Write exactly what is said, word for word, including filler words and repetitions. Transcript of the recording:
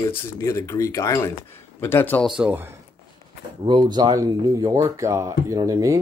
It's near the Greek island, but that's also Rhodes Island, New York. Uh, you know what I mean?